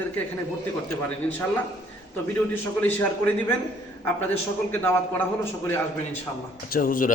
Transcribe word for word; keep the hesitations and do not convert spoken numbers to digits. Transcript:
এখানে ভর্তি করতে পারেন ইনশাল্লাহ। তো ভিডিওটি সকলেই শেয়ার করে দিবেন। আপনাদের সকলকে দাওয়াত করা হলো, সকলে আসবেন ইনশাল্লাহ। আচ্ছা হুজুর।